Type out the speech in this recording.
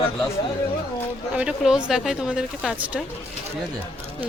আমি একটু ক্লোজ দেখাই তোমাদেরকে কাজটা। ঠিক আছে।